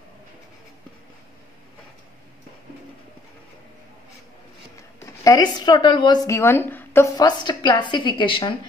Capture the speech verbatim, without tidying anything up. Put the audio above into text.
Aristotle was given the first classification.